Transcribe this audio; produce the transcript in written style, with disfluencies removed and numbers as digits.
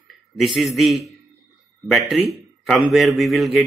This is the battery from where we will get